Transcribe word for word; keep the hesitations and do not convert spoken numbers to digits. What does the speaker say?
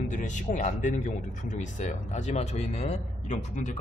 들은 시공이 안 되는 경우도 종종 있어요. 하지만 저희는 이런 부분들.